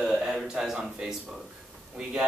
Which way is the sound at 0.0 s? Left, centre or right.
Centre.